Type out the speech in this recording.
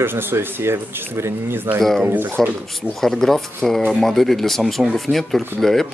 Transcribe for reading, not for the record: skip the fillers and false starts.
Совести, я, вот, честно говоря, не знаю. Да, у Hardgraft модели для Samsung нет, только для Apple.